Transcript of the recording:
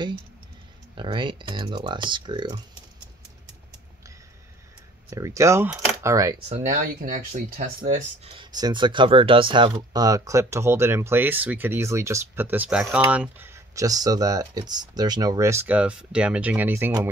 All right, and the last screw. There we go. All right, so now you can actually test this. Since the cover does have a clip to hold it in place, we could easily just put this back on just so that there's no risk of damaging anything when we